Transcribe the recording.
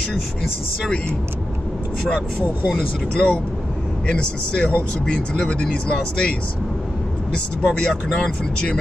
Truth and sincerity throughout the four corners of the globe in the sincere hopes of being delivered in these last days. This is the brother Yachanan from the GMA